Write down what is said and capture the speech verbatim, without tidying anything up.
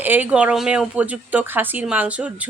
এই গরমে উপযুক্ত খাসির মাংসর ঝোল।